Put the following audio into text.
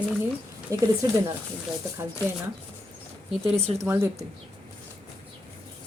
आणि हे एक रिसीट देणार. एकदा इथं खालती आहे ना, इथे रिसीट तुम्हाला देतील.